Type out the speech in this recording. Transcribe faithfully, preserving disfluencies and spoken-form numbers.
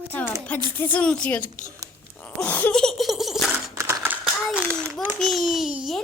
Tamam, patatesi unutuyorduk. Ay Bobby.